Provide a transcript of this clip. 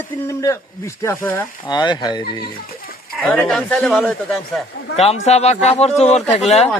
3 নিমড়ে বৃষ্টি আছে। আয় হায় রে, গামছা বা কাপড় চোপড় থাকলে।